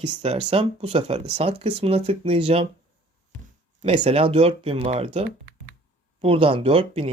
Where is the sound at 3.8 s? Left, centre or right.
Right.